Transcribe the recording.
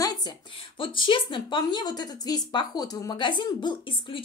Знаете, вот честно, по мне вот этот весь поход в магазин был исключительно.